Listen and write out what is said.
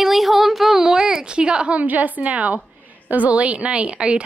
Finally home from work. He got home just now. It was a late night. Are you